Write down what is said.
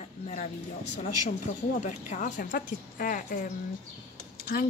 Meraviglioso, lascia un profumo per casa, infatti è anche.